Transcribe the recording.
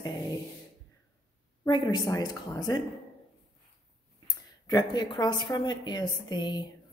A regular sized closet. Directly across from it is the